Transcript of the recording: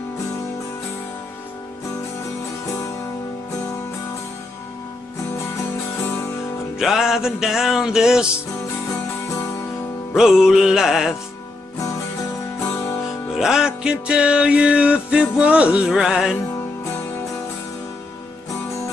I'm driving down this road of life, but I can't tell you if it was right.